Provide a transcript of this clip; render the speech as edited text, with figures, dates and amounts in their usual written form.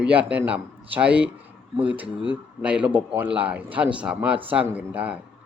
นุญาตแนะนำใช้มือถือในระบบออนไลน์ ท่านสามารถสร้างเงินได้